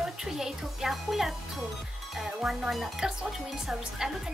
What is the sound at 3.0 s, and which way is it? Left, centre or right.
Speech, centre.